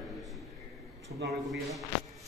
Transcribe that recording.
शुभ नाम आपको भैया का?